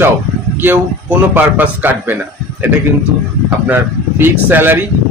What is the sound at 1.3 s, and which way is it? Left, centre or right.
Speech, right.